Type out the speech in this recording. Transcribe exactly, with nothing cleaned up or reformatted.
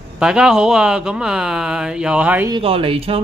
大家好啊！咁啊，又喺呢個彌昌。